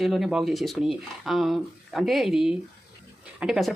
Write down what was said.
లోనే బాగు చేసేసుకుని, అంటే ఇది అంటే పెసర.